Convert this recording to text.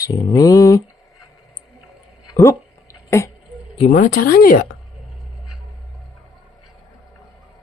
Sini. Hup. Gimana caranya ya?